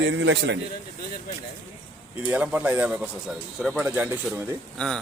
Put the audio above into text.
8 లక్షలండి. ఇది ఏలంపాట్ల 550కి వస్తుంది సార్. ఇది సూర్యాపేట జాంటీ షోరూమ్ ఇది.